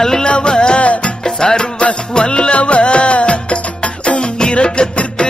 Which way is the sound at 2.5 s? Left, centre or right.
Left.